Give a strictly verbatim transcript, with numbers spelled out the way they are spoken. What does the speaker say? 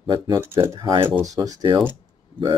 but not that high also still. But.